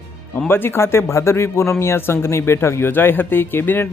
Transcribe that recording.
અંબાજી ખાતે ભાદરવી પૂનમિયા સંઘની બેઠક યોજાઈ હતી. કેબિનેટ.